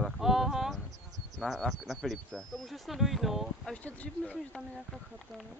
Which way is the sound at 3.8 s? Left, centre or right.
Centre.